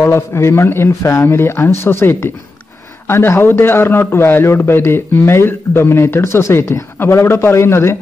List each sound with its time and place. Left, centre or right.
0.0 s a man's voice: left